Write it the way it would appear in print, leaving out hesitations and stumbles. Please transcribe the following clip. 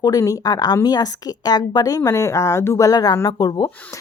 করে নিই। আর আমি আজকে একবারেই মানে দুবেলা রান্না করব।